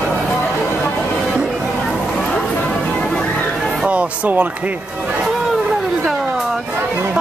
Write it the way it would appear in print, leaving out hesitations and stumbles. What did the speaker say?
Oh, so want a cake. Oh, look at that little dog.